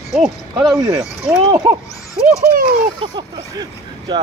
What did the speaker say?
오, 가자미네요. 오, 우후. 자.